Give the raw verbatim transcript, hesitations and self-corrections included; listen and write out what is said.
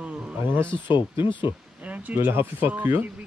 Ama nasıl soğuk değil mi su? Böyle Önce çok soğuk hafif akıyor. gibi.